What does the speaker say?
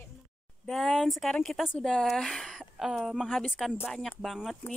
Dan sekarang kita sudah menghabiskan banyak banget nih.